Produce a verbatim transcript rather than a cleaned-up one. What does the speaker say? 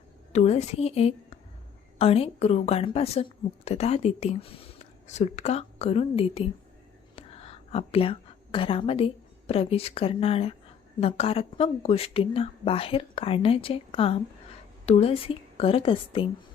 तुळस ही एक अनेक रोगांपासून मुक्तता देते, सुटका करून देते. आपल्या घरामध्ये प्रवेश करणाऱ्या नकारात्मक गोष्टींना बाहेर काढण्याचे काम तुळस ही करत असते.